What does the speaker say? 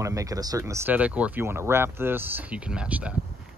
Want to make it a certain aesthetic, or if you want to wrap this, you can match that.